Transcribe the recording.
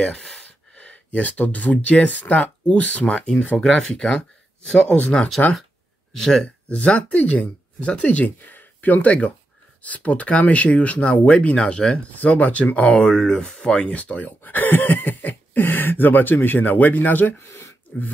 Jest to 28. infografika, co oznacza, że za tydzień, 5, spotkamy się już na webinarze. Zobaczymy, o, ale fajnie stoją. Zobaczymy się na webinarze.